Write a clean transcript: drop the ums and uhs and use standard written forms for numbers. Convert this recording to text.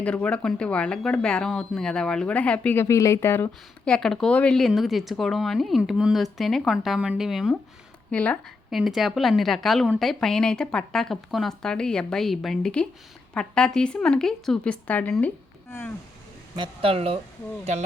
దగ్గర కూడా కొంటే వాళ్ళకి కూడా బేరం అవుతుంది కదా, వాళ్ళు కూడా హ్యాపీగా ఫీల్ అవుతారు. ఎక్కడికో వెళ్ళి ఎందుకు తెచ్చుకోవడం అని ఇంటి ముందు వస్తేనే కొంటామండి మేము. ఇలా ఎండు చేపలు అన్ని రకాలు ఉంటాయి. పైన అయితే పట్టా కప్పుకొని వస్తాడు ఈ అబ్బాయి. ఈ బండికి పట్టా తీసి మనకి చూపిస్తాడండి. మెత్తళ్ళు, తెల్ల.